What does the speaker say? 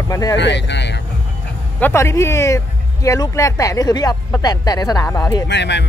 มันใช่ไหมพี่ ใช่ใช่ครับ แล้วตอนที่พี่เกียร์ลูกแรกแตะนี่คือพี่เอามาแตะในสนามเหรอพี่ ไม่ไม่